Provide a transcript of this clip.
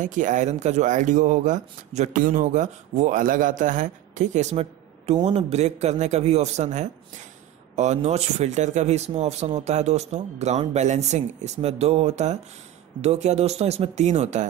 कि आयरन का जो आइडियो होगा, जो ट्यून होगा वो अलग आता है, ठीक है। इसमें टोन ब्रेक करने का भी ऑप्शन है और नोच फिल्टर का भी इसमें ऑप्शन होता है दोस्तों। ग्राउंड बैलेंसिंग इसमें दो होता है, दो क्या दोस्तों, इसमें तीन होता है।